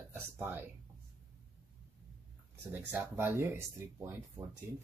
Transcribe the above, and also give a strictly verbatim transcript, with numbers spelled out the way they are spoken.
As pi. So the exact value is three point one four.